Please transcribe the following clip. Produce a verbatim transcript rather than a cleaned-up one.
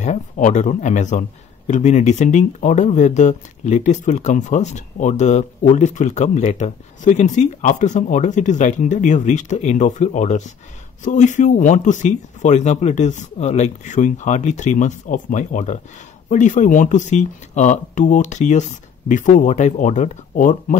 Have ordered on Amazon. It will be in a descending order where the latest will come first or the oldest will come later. So you can see after some orders it is writing that you have reached the end of your orders. So if you want to see, for example, it is uh, like showing hardly three months of my order. But if I want to see uh, two or three years before what I've ordered or much